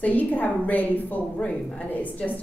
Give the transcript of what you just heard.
So you could have a really full room and it's just